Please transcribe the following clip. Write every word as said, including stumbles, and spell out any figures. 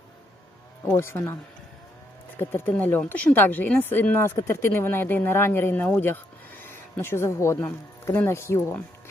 Ось вона. Скатертина льон. Точно так же. І на, на скатертини вона йде, і на ранери, і на одяг, на що завгодно. Тканина Хьюго.